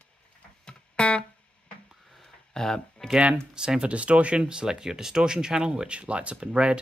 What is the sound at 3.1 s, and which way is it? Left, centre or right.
Speech, right.